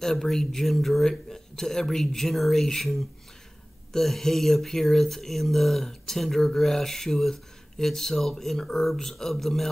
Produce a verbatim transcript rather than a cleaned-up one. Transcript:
Every gener- to every generation. The hay appeareth, and the tender grass sheweth itself, and herbs of the mountain.